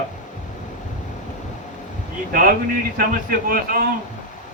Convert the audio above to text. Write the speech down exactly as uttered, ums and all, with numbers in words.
ఈ తాగునీటి సమస్య కోసం.